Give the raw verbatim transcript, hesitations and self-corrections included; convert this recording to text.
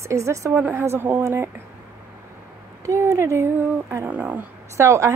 Is this the one that has a hole in it? Do do do. I don't know. So I